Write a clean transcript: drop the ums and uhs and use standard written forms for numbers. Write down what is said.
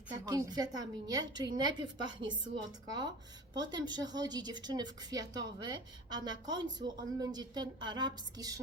Takimi kwiatami, nie? Czyli najpierw pachnie słodko, potem przechodzi, dziewczyny, w kwiatowy, a na końcu on będzie ten arabski.